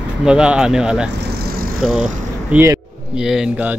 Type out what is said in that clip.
मज़ा आने वाला है। तो ये इनका।